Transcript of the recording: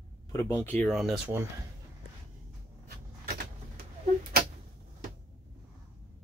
Put a bunk heater on this one.